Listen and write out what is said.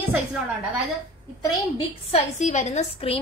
സൈസിലുള്ളതുണ്ട്. അതായത് ഇത്രയും ബിഗ് സൈസിൽ വരുന്ന സ്ക്രീൻ.